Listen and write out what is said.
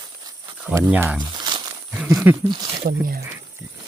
ขอนยาง ขอนยาง